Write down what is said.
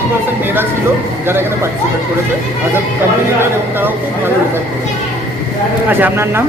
Percent মেয়েরা ছিল যারা এখানে পার্টিসিপেট করেছে as a competitor এবং তারাও খুব ভালো রেজাল্ট করেছে। আচ্ছা, আপনার নাম?